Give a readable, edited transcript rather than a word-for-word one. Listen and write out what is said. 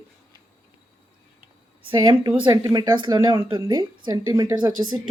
Same 2 సెంటీమీటర్స్లోనే ఉంటుంది. Centimetres వచ్చేసి.